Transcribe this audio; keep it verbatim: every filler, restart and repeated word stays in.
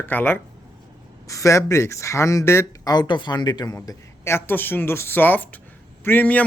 Colour, fabrics hundred out of হান্ড্রেডের মধ্যে এত সুন্দর সফট প্রিমিয়াম।